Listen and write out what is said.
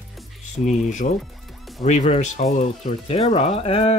Sneasel, Reverse Holo Torterra,